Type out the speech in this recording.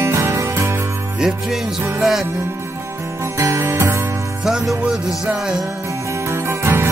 If dreams were lightning, thunder were desire.